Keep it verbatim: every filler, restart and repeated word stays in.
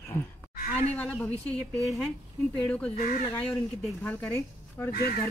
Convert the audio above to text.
आने वाला भविष्य ये पेड़ है, इन पेड़ों को जरूर लगाएं और इनकी देखभाल करें और जो घर।